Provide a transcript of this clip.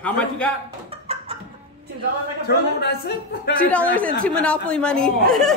How much you got? $2 like a Two, that's it. $2 and 2 Monopoly money. Oh.